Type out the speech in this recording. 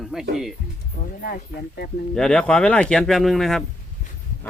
ไม่ขี้ ขอเวลาเขียนแป๊บหนึ่ง เดี๋ยวขอเวลาเขียนแป๊บนึงนะครับ